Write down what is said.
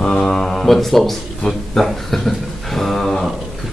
Моята слабост. Да.